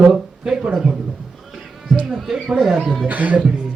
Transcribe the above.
ಕೈ ಕೊಡಕ್ಕೆ ಬಂದರು. ಸರ್, ನಾನು ಕೈ ಕೊಡ ಯಾಕಂದೆ? ಇಲ್ಲ ಬಿಡಿ.